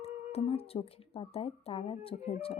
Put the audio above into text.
তোমার চোখের পাতায় তারার চোখের জল।